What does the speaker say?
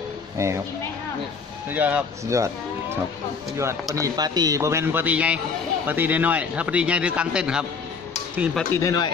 นี่ครับ สุดยอดครับ สุดยอดครับ สุดยอด ปาร์ตี้ ปาร์ตี้บ่แม่นปาร์ตี้ใหญ่ ปาร์ตี้น้อยๆ ถ้าปาร์ตี้ใหญ่คือกางเต็นท์ครับ นี่ปาร์ตี้น้อยๆ